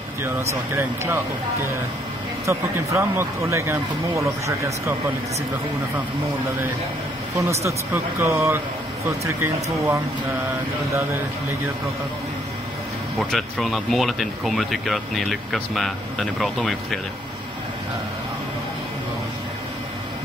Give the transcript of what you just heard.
Att göra saker enkla och ta pucken framåt och lägga den på mål och försöka skapa lite situationer framför mål där vi får någon studspuck och får trycka in tvåan. Det är väl där vi ligger och pratar. Bortsett från att målet inte kommer, tycker att ni lyckas med det ni pratar om inför tredje?